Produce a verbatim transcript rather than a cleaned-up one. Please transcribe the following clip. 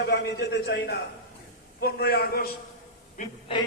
আমি যেতে চাই না। পনেরোই আগস্ট। এই।